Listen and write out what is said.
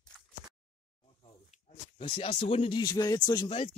Das ist die erste Runde, die ich jetzt durch den Wald